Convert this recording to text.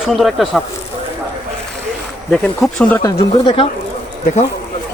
সুন্দর একটা সাপ দেখেন, খুব সুন্দর একটা, জুম করে দেখাও, দেখাও।